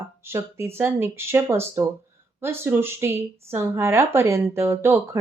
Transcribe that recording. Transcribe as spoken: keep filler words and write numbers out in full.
शक्तीचा निक्षेप असतो व सृष्टी संहारापर्यंत तो अखंड.